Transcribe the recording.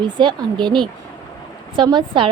વિષય અંગેની સમજ શાળા.